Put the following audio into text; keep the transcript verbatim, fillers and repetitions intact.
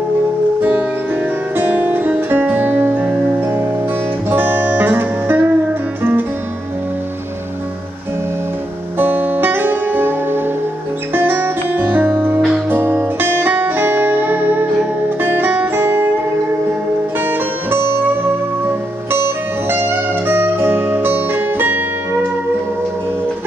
(no speech)